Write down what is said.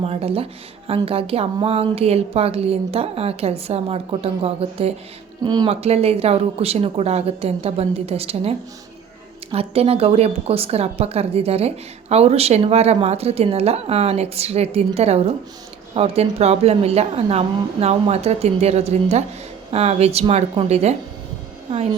ಮಾಡಲ್ಲ. ಹಂಗಾಗಿ ಅಮ್ಮ ಹಂಗೆ ಎಲ್ಪ್ ಆಗಲಿ ಅಂತ ಕೆಲಸ ಮಾಡಿಕೊಟ್ಟಂಗೂ ಆಗುತ್ತೆ, ಮಕ್ಕಳೆಲ್ಲ ಇದ್ದರೆ ಅವ್ರಿಗೂ ಖುಷಿನೂ ಕೂಡ ಆಗುತ್ತೆ ಅಂತ ಬಂದಿದ್ದಷ್ಟೇ. ಅತ್ತೆನ ಗೌರಿ ಹಬ್ಬಕ್ಕೋಸ್ಕರ ಅಪ್ಪ ಕರೆದಿದ್ದಾರೆ. ಅವರು ಶನಿವಾರ ಮಾತ್ರ ತಿನ್ನಲ್ಲ, ನೆಕ್ಸ್ಟ್ ಡೇ ತಿಂತಾರೆ ಅವರು. ಅವ್ರದ್ದೇನು ಪ್ರಾಬ್ಲಮ್ ಇಲ್ಲ. ನಾವು ಮಾತ್ರ ತಿಂದೇ ಇರೋದ್ರಿಂದ ವೆಜ್ ಮಾಡಿಕೊಂಡಿದ್ದೆ. ಇನ್ನು.